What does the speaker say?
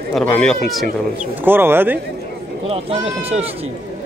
450 درهم. الكره وهذه؟ كرة عطاوني 65.